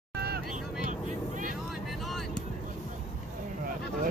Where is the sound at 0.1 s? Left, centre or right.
Right.